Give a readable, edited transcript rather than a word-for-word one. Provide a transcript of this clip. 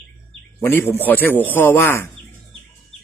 วันนี้ผมขอใช้หัวข้อว่า